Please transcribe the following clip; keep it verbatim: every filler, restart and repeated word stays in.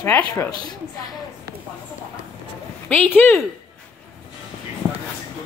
Smash Bros. Me too.